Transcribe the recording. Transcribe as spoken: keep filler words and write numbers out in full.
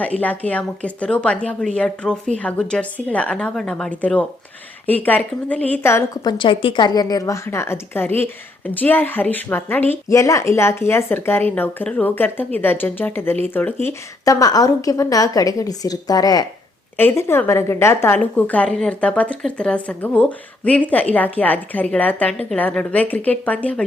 ಇಲಾಖೆಯ ಮುಖ್ಯಸ್ಥರು ಪಂದ್ಯಾವಳಿಯ ಟ್ರೋಫಿ ಹಾಗೂ ಜೆರ್ಸಿಗಳ ಅನಾವರಣ ಮಾಡಿದರು. ಈ ಕಾರ್ಯಕ್ರಮದಲ್ಲಿ ತಾಲೂಕು ಪಂಚಾಯಿತಿ ಕಾರ್ಯನಿರ್ವಹಣಾ ಅಧಿಕಾರಿ ಜಿಆರ್ ಹರೀಶ್ ಮಾತನಾಡಿ, ಎಲ್ಲ ಇಲಾಖೆಯ ಸರ್ಕಾರಿ ನೌಕರರು ಕರ್ತವ್ಯದ ಜಂಜಾಟದಲ್ಲಿ ತೊಡಗಿ ತಮ್ಮ ಆರೋಗ್ಯವನ್ನ ಕಡೆಗಣಿಸಿರುತ್ತಾರೆ. ಇದನ್ನ ಮನಗಂಡ ತಾಲೂಕು ಕಾರ್ಯನಿರತ ಪತ್ರಕರ್ತರ ಸಂಘವು ವಿವಿಧ ಇಲಾಖೆಯ ಅಧಿಕಾರಿಗಳ ತಂಡಗಳ ನಡುವೆ ಕ್ರಿಕೆಟ್ ಪಂದ್ಯಾವಳಿ.